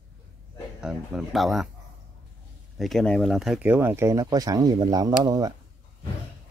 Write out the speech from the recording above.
Mình bắt đầu ha. Thì cây này mình làm theo kiểu mà cây nó có sẵn gì mình làm đó luôn các bạn.